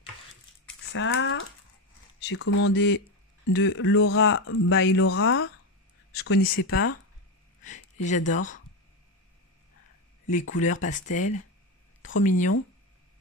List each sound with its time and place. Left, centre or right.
0.9 s speech: left
7.6 s speech: centre
10.5 s speech: left